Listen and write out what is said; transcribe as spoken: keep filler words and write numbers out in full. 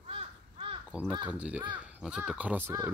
こんな感じで、まあ、ちょっとカラスがうる